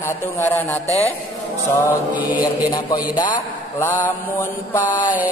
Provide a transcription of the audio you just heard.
Atuh ngaranna teh sogir. Dina kaidah lamun pae.